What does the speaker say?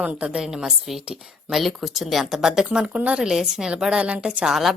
ఉంటుందండి మా స్వీటీ. మళ్ళీ కూర్చుంది. ఎంత బద్ధకం అనుకున్నారు, లేచి నిలబడాలంటే చాలా.